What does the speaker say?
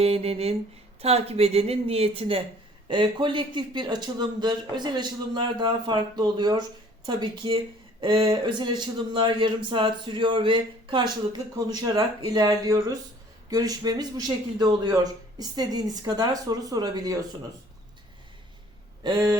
Beğenenin, takip edenin niyetine. Kolektif bir açılımdır. Özel açılımlar daha farklı oluyor. Tabii ki özel açılımlar yarım saat sürüyor ve karşılıklı konuşarak ilerliyoruz. Görüşmemiz bu şekilde oluyor. İstediğiniz kadar soru sorabiliyorsunuz.